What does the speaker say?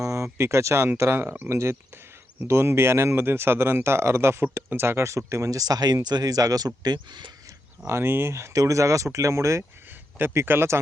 पिकाच्या अंतरा म्हणजे दोन बियाण्यांमध्ये साधारणतः अर्धा फूट जागा सुटते, म्हणजे 6 इंच ही जागा सुटते आणि तेवढी जागा सुटल्यामुळे त्या पिकाला.